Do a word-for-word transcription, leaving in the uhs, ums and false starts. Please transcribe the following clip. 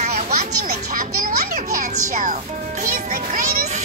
I are watching the Captain Wonderpants show. He's the greatest.